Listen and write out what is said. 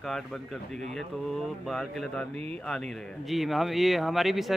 Card बंद कर दी गई है तो बाहर के लदानी आ नहीं रहे हैं। जी, हम ये हमारी भी सर।